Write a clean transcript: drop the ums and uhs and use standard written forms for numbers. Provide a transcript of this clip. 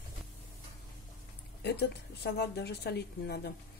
Этот салат даже солить не надо.